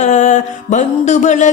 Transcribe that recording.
ಬಂಧು.